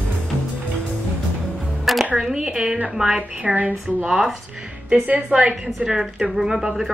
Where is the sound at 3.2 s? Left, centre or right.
Right.